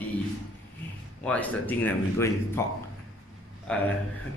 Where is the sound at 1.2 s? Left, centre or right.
Centre.